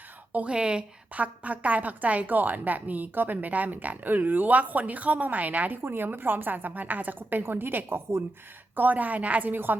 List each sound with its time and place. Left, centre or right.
0.3 s a woman's voice: right
1.1 s a woman's voice: right
5.8 s a woman's voice: right
7.2 s a woman's voice: right
8.7 s a woman's voice: right
9.5 s a woman's voice: right